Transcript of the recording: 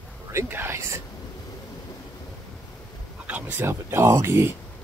Right, guys. I got myself a doggy.